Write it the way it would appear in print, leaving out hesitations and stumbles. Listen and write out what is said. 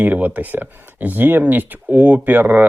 Вимірюватися. Ємність, опір.